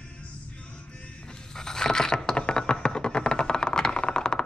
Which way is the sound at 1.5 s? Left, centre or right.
Centre.